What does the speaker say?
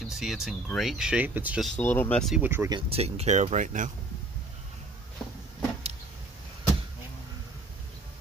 You can see it's in great shape. It's just a little messy, which we're getting taken care of right now.